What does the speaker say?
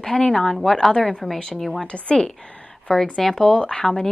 Depending on what other information you want to see. For example, how many